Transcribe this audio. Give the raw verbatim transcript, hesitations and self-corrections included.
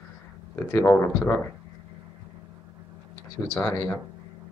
Det är till avloppsrör. Ser ut så här igen.